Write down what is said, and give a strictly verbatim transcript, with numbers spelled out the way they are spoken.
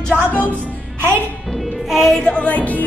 Ninjago's head, and like he.